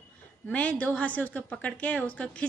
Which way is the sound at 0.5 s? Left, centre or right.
Centre.